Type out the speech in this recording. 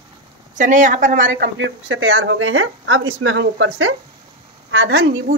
चने यहाँ पर हमारे कंप्लीट रूप से तैयार हो गए हैं। अब इसमें हम ऊपर से आधा नींबू।